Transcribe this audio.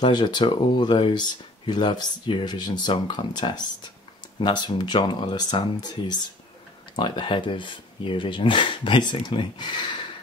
Pleasure to all those who loves Eurovision Song Contest. And that's from John Ola Sand. He's like the head of Eurovision, basically.